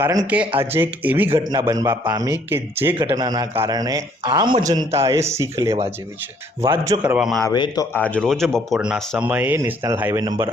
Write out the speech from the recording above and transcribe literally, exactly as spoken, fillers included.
કારણ કે આજે એક એવી ઘટના બનવા પામી કે જે ઘટનાના કારણે આમ જનતાએ શીખ લેવા જેવી છે. વાત જો કરવામાં આવે તો આજ રોજ બપોરના સમયે national highway number